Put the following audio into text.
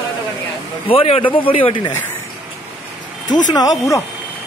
वो रे डब्बो पड़ी वटी ने। चूसना हो पूरा।